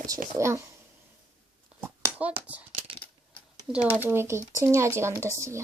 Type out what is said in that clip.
주고요. 헛! 얹어가지고 이게 2층이 아직 안 됐어요.